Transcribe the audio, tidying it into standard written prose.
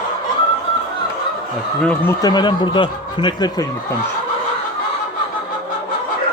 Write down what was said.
Evet, muhtemelen burada tüneklerken yumurtlamış.